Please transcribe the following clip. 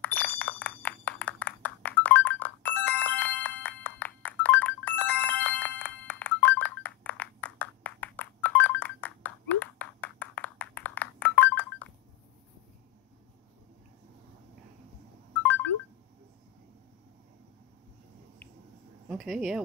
Okay, yeah.